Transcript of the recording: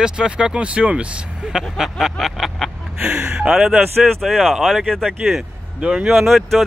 Sexto vai ficar com ciúmes. Área da sexta aí, ó. Olha quem tá aqui. Dormiu a noite toda.